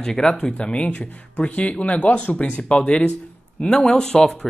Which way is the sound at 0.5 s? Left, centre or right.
Left.